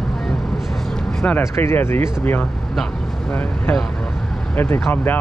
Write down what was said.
It's not as crazy as it used to be, huh? Nah. Nah, bro. Everything calmed down.